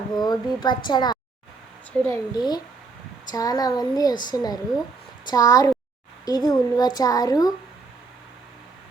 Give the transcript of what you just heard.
గోబీ పచ్చడ. చూడండి, చాలా మంది వస్తున్నారు. చారు, ఇది ఉలవ చారు.